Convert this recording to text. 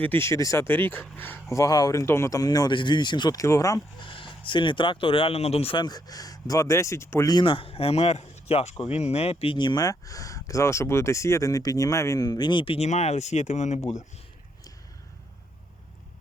2010 рік, вага орієнтовно там на нього десь 2800 кг. Сильний трактор, реально на Донфенг 2.10, Поліна, МР тяжко. Він не підніме. Казали, що будете сіяти, не підніме. Він її піднімає, але сіяти воно не буде.